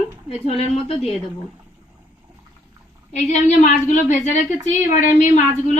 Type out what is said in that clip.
এই ঝোলের মধ্যে দিয়ে দেবো। এই যে আমি যে মাছগুলো ভেজে রেখেছি, এবারে আমি মাছগুলো